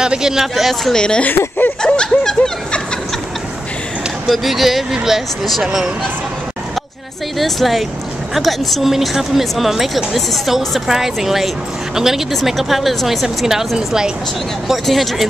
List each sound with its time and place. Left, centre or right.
0.0 s speech: centre
0.9 s a woman's voice: centre
1.8 s snicker: centre
4.3 s a woman's voice: centre
7.3 s a woman's voice: centre
14.7 s a woman's voice: centre